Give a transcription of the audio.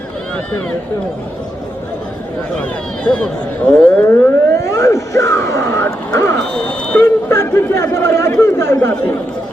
ও shot! তিনটা কিকে একেবারে একই জায়গাতে।